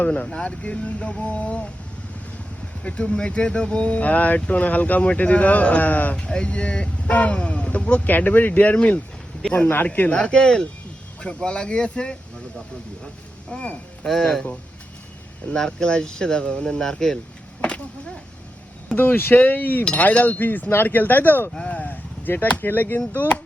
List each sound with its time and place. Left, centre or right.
0.3 s speech: centre
2.8 s speech: left
6.1 s speech: centre
8.0 s speech: left
10.1 s speech: centre
13.5 s speech: centre
14.1 s speech: centre
15.5 s speech: centre
17.6 s a sound: left
18.9 s speech: left
22.6 s speech: left